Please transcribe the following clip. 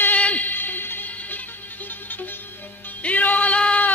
Îro.